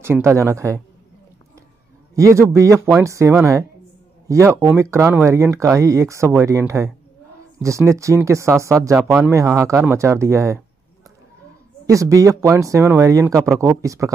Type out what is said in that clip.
चिंताजनक है। ये जो BF.7 है यह ओमिक्रॉन वेरिएंट का ही एक सब वेरिएंट है, जिसने चीन के साथ साथ जापान में हाहाकार मचा दिया है। इस BF.7 variant का प्रकोप इस प्रकार।